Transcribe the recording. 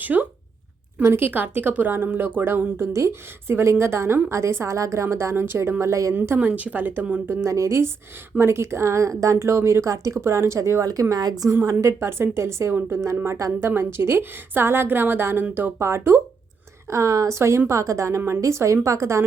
మనకి కార్తీక పురాణంలో కూడా ఉంటుంది శివలింగ దానం. అదే సాలగ్రామ దానం చేయడం వల్ల ఎంత మంచి ఫలితం ఉంటుందనేది మనకి దాంట్లో మీరు కార్తీక పురాణం చదివే వాళ్ళకి మ్యాక్సిమం 100% తెలిసే ఉంటుందన్నమాట. అంత మంచిది. సాలగ్రామ దానంతో పాటు స్వయంపాక దానం అండి. స్వయంపాక దానం.